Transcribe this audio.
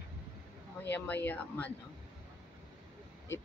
Maya-mayaman, oh.